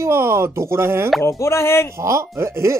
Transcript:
はどこらへん？ここらへん。は？え、